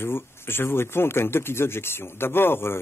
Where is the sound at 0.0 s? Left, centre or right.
Left.